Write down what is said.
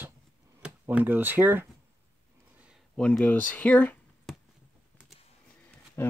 One goes here. One goes here.